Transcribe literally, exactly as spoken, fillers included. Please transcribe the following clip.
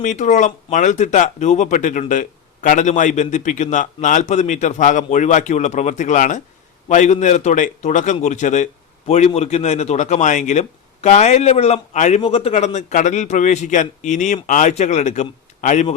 മീറ്ററോളം മണൽത്തിട്ട രൂപപ്പെട്ടിട്ടുണ്ട്. കടലുമായി ബന്ധിപ്പിക്കുന്ന നാൽപ്പത് മീറ്റർ ഭാഗം ഒഴിവാക്കിയുള്ള പ്രവൃത്തികളാണ് വൈകുന്നേരത്തോടെ തുടക്കം കുറിച്ചത്. പൊഴി മുറിക്കുന്നതിന് തുടക്കമായെങ്കിലും കായലിലെ വെള്ളം അഴിമുഖത്ത് കടന്ന് കടലിൽ പ്രവേശിക്കാൻ ഇനിയും ആഴ്ചകളെടുക്കും. അഴിമുഖ.